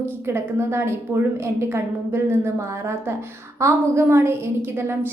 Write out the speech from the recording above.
കിടക്കുന്നതാണ് ഇപ്പോഴും എന്റെ കൺമുമ്പിൽ നിന്ന് മാറാത്ത ആ മുഖമാണ് എനിക്കിതെല്ലാം.